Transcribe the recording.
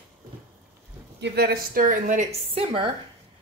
Give that a stir and let it simmer.